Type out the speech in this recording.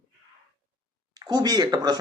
খুবই একটা।